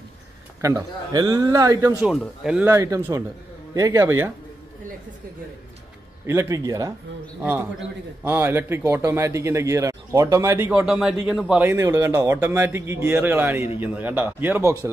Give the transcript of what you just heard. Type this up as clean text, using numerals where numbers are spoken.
കണ്ടോ, എല്ലാ ഐറ്റംസും ഉണ്ട്, എല്ലാ ഐറ്റംസും ഉണ്ട്. ഏക്കാ ഭയ്യ? ഇലക്ട്രിക് ഗിയറാ? ആ, ഇലക്ട്രിക് ഓട്ടോമാറ്റിക്കിന്റെ ഗിയർ. ഓട്ടോമാറ്റിക് എന്ന് പറയുന്നേ ഉള്ളൂ. കണ്ടോ, ഓട്ടോമാറ്റിക് ഗിയറുകളാണ് ഇരിക്കുന്നത്. കണ്ടോ, ഗിയർ ബോക്സ്.